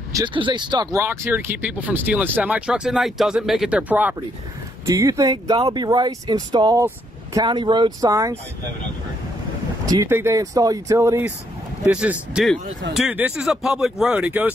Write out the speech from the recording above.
Just because they stuck rocks here to keep people from stealing semi-trucks at night doesn't make it their property. Do you think Donald B. Rice installs county road signs? Do you think they install utilities? This is, dude, this is a public road. It goes